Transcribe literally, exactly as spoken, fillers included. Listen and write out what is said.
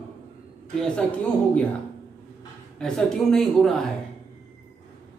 कि ऐसा क्यों हो गया, ऐसा क्यों नहीं हो रहा है।